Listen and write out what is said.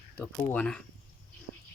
ตัวผู้นะ